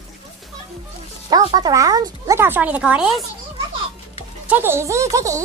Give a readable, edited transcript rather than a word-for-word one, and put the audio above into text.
Don't fuck around. Look how shiny the card is. Take it easy, take it easy.